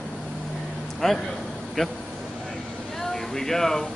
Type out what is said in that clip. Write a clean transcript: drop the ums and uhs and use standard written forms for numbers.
All right, go. Here we go.